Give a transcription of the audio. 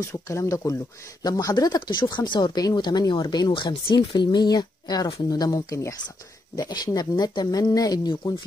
والكلام ده كله. لما حضرتك تشوف 45 و48 و50% اعرف انه ده ممكن يحصل. ده إحنا بنتمنى انه يكون في.